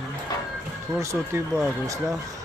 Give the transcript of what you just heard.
4 sotik bor, do'stlar.